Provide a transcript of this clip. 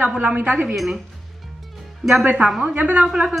Por la mitad que viene. Ya empezamos con las